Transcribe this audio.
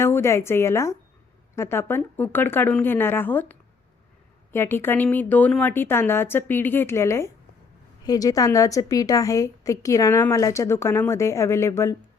होऊ द्यायचं याला. आता आपण उकड काढून घेणार आहोत. या ठिकाणी मी 2 वाटी तांदळाचं पीठ घेतलेलं आहे. हे जे तांदळाचं पीठ आहे ते किराणा मालाच्या दुकानामध्ये अवेलेबल.